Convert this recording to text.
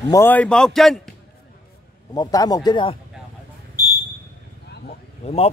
11-9. 1-8 1-9 hả? 11.